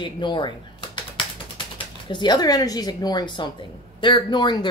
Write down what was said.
Ignoring? Because the other energy is ignoring something. They're ignoring their